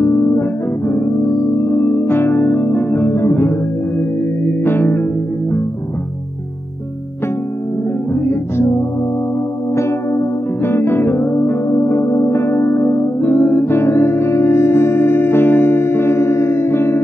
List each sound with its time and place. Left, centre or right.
0.0 s music: left
4.6 s music: left
8.1 s music: left
9.8 s music: left